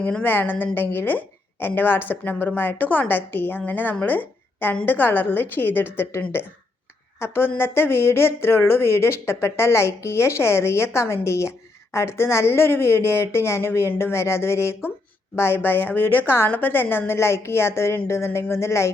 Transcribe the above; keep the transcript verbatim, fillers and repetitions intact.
വേണമെന്നുണ്ടെങ്കിൽ എന്റെ WhatsApp നമ്പറുമായിട്ട് contact ചെയ്യുക. അങ്ങനെ നമ്മൾ രണ്ട് കളറിൽ ചെയ്തെടുത്തിട്ടുണ്ട്. അപ്പോൾ ഇന്നത്തെ വീഡിയോ ഇത്രയേ ഉള്ളൂ. വീഡിയോ ഇഷ്ടപ്പെട്ടാൽ ലൈക്ക് ചെയ്യുക, ഷെയർ ചെയ്യുക, കമൻറ്റ് ചെയ്യുക. അടുത്ത് നല്ലൊരു വീഡിയോ ആയിട്ട് ഞാൻ വീണ്ടും വരാം. അതുവരേക്കും bye bye. Video കാണുമ്പോൾ തന്നെ ഒന്ന് ലൈക്ക് ചെയ്യാത്തവരുണ്ടെന്നുണ്ടെങ്കിൽ ഒന്ന് ലൈക്ക്.